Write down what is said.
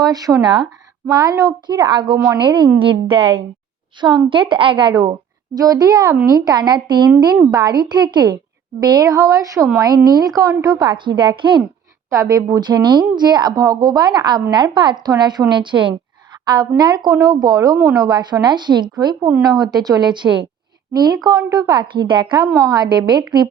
শোনা মা লক্ষ্মীর আগমনের ইঙ্গিত দেয়। সংকেত 11, যদি আপনি টানা 3 দিন বাড়ি থেকে বের হওয়ার সময় নীলকণ্ঠ পাখি দেখেন, তবে বুঝে নিন যে ভগবান আপনার প্রার্থনা শুনেছেন। আপনার কোনো বড় মনোবাসনা শীঘ্রই পূর্ণ হতে চলেছে। নীলকণ্ঠ পাখি দেখা মহাদেবের কৃপা।